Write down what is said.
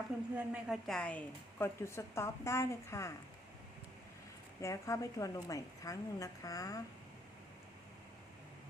เพื่อนๆไม่เข้าใจ กดจุด stop ได้เลยค่ะ แล้วเข้าไปทวนดูใหม่อีกครั้งหนึ่งนะคะ